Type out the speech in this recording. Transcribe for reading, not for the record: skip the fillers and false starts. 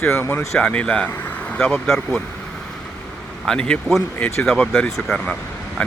मनुष्यहानीला जबाबदार कोण आणि हे कोण याची जबाबदारी स्वीकारणार? आणि